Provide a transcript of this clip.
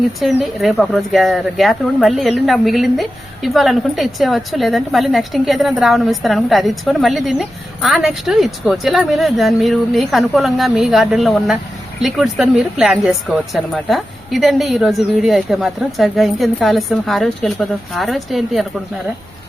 ఇచ్చేయండి. రేపు ఒక రోజు గ్యాప్ ఇవ్వండి, మళ్ళీ ఎల్లుండి నాకు మిగిలింది ఇవ్వాలనుకుంటే ఇచ్చేయవచ్చు. లేదంటే మళ్ళీ నెక్స్ట్ ఇంకేదైనా ద్రావణం ఇస్తారనుకుంటే అది ఇచ్చుకొని మళ్ళీ దీన్ని ఆ నెక్స్ట్ ఇచ్చుకోవచ్చు. ఇలా మీరు మీకు అనుకూలంగా మీ గార్డెన్ లో ఉన్న లిక్విడ్స్ తో మీరు ప్లాన్ చేసుకోవచ్చు అనమాట. ఇదండి ఈ రోజు వీడియో అయితే మాత్రం. చక్కగా ఇంకెందుకు ఆలస్యం, హార్వెస్ట్కి వెళ్ళిపోదాం. హార్వెస్ట్ ఏంటి అనుకుంటున్నారా?